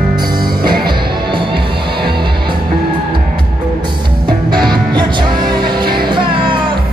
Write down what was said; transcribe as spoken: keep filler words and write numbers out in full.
You're trying to keep out.